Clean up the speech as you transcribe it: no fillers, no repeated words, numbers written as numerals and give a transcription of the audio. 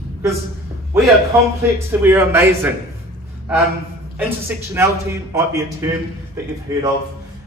Because we are complex and we are amazing. Intersectionality might be a term that you've heard of.